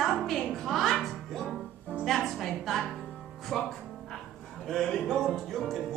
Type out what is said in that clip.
Without being caught? Yep. That's what I thought, crook. Any note you can.